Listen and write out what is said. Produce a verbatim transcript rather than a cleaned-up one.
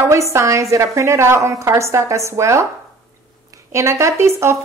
Signs that I printed out on cardstock as well. And I got these off.